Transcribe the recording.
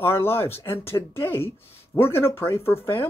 Our lives. And today, we're going to pray for families.